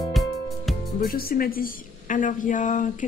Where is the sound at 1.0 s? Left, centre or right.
Left.